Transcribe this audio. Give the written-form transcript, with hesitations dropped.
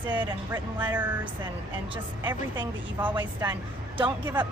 And written letters and just everything that you've always done. Don't give up.